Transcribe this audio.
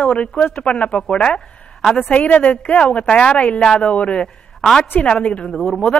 ஒரு ரிக்வெஸ்ட் பண்ணப்ப கூட அதை செய்யறதுக்கு அவங்க தயாரா இல்லாத ஒரு ஆட்சி நடந்துகிட்டு இருந்தது. ஒரு முதல்.